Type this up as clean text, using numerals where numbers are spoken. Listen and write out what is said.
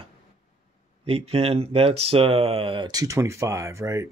8 pin, that's 225, right?